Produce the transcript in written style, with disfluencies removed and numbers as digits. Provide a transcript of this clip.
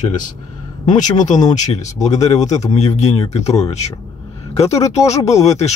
Мы чему-то научились благодаря вот этому Евгению Петровичу, который тоже был в этой